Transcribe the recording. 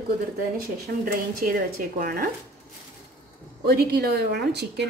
കുതിർത്തതിന് ശേഷം ഡ്രെയിൻ ചെയ്ത് വെച്ചേക്കുവാണ്. 1 കിലോയോളം ചിക്കൻ.